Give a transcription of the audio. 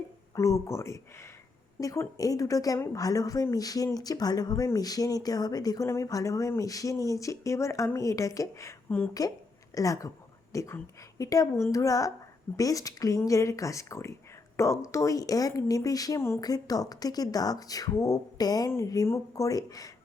Glow করে। দেখুন, এই দুটোকে আমি ভালোভাবে মিশিয়ে নিচ্ছি, ভালোভাবে মিশিয়ে নিতে হবে। দেখুন, আমি ভালোভাবে মিশিয়ে নিয়েছি। এবার আমি এটাকে মুখে লাগাবো। দেখুন, এটা বন্ধুরা বেস্ট ক্লিনজারের কাজ করে। টক দই এক নিমেষে মুখের ত্বক থেকে দাগ ছোপ ট্যান রিমুভ করে।